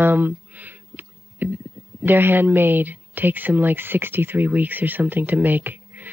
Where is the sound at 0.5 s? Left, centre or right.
Right.